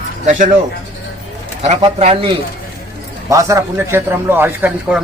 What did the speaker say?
దశలో కరపత్రాన్ని బాసర పుణ్యక్షేత్రంలో ఆవిష్కరించుకోవడం.